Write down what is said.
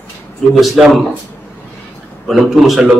Ndugu Waislamu, Bwana Mtume.